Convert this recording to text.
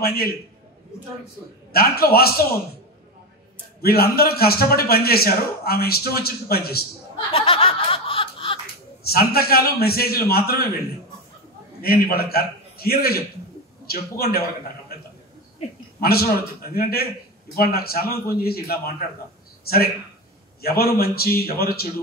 పనిచేయలేదు. దాంట్లో వాస్తవం ఉంది. వీళ్ళందరూ కష్టపడి పనిచేశారు, ఆమె ఇష్టం వచ్చినట్టు పనిచేసింది. సంతకాలు మెసేజ్లు మాత్రమే వెళ్ళాయి. నేను ఇవాళ క్లియర్గా చెప్తాను, చెప్పుకోండి ఎవరికి, నాకు అభ్యంతరం మనసులో చెప్తాను. ఎందుకంటే ఇవాళ నాకు చాలా ఫోన్ చేసి ఇలా మాట్లాడతాను. సరే, ఎవరు మంచి ఎవరు చెడు.